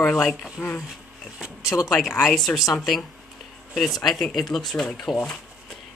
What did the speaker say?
Or like to look like ice or something. But I think it looks really cool.